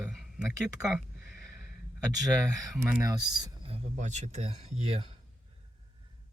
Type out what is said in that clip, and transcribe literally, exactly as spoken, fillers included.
Накидка. Адже в мене ось, ви бачите, є.